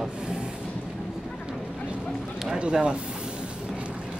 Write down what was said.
ありがとうございます。